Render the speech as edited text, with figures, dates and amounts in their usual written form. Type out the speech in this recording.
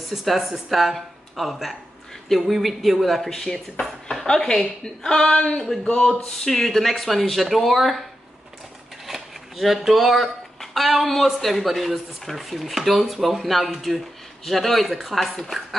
Sister, sister, all of that. They will appreciate it. Okay, on we go to the next one is J'adore. J'adore, almost everybody knows this perfume. If you don't, well, now you do. J'adore is a classic.